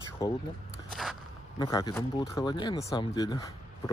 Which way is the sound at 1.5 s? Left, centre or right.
Centre.